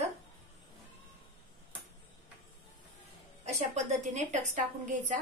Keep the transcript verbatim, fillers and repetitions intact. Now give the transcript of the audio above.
अशा पद्धतीने टक्स टाकून घ्यायचा.